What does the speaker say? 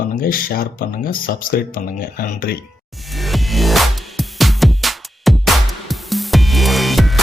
பண்ணுங்கள், ஷேர் பண்ணுங்கள், சப்ஸ்கிரைப் பண்ணுங்கள். நன்றி.